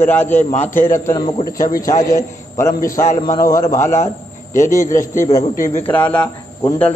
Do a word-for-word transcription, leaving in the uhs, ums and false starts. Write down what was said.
विराजे, माथे रत्न मुकुट छवि छाजे, परम विशाल मनोहर भाला, टेढ़ी दृष्टि भ्रगुटी विकराला, कुंडल।